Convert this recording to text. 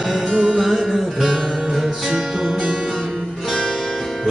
の眼差しと。